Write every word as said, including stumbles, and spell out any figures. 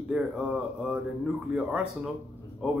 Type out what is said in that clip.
Their uh, uh their nuclear arsenal over.